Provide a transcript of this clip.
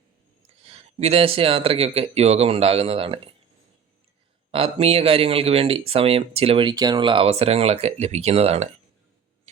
വിദേശയാത്രയ്ക്കൊക്കെ യോഗമുണ്ടാകുന്നതാണ്. ആത്മീയ കാര്യങ്ങൾക്ക് വേണ്ടി സമയം ചിലവഴിക്കാനുള്ള അവസരങ്ങളൊക്കെ ലഭിക്കുന്നതാണ്.